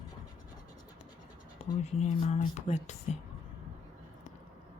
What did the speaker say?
Później mamy płetwy.